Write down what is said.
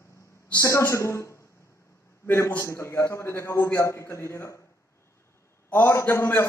Second schedule मेरे मुंह से निकल गया था, मैंने देखा वो भी आप ठीक कर लीजिएगा। और जब हमें।